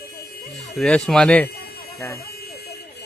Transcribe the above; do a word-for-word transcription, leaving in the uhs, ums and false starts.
Shreyash Mane. काय?